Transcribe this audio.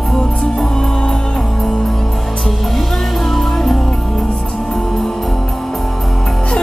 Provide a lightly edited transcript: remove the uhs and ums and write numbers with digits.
For tomorrow, so even though I always do.